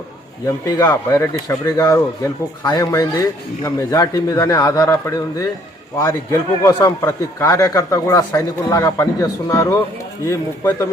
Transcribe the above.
ఎంపీగా బైరెడ్డి శబరి గారు గెలుపు ఖాయమైంది. ఇంకా మెజార్టీ మీదనే ఆధారపడి ఉంది. వారి గెలుపు కోసం ప్రతి కార్యకర్త కూడా సైనికుల్లాగా పనిచేస్తున్నారు. ఈ 39.